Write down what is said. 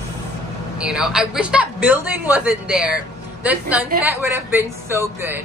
You know, I wish that building wasn't there. The sunset would have been so good.